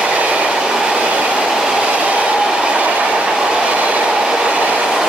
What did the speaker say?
(no speech)